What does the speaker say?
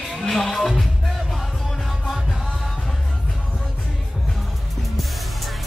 No.